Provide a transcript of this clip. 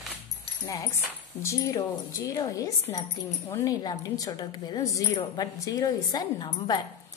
Next, zero. Zero is nothing. ஒன்றும் இல்லை அப்படின்னு சொல்கிறதுக்கு பேர் தான் zero. But zero is a number.